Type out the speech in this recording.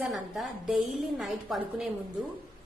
అంతా daily night పడుకునే ముందు.